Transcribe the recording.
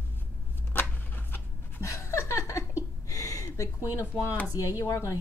The Queen of Wands. Yeah, you are going to